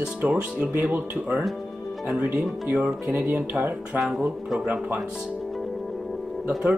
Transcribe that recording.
Stores, you'll be able to earn and redeem your Canadian Tire Triangle program points. The third